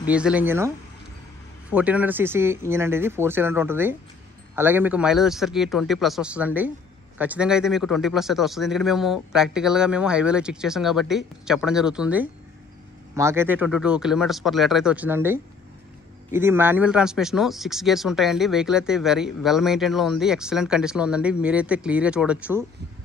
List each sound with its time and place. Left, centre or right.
0.0 s speech: centre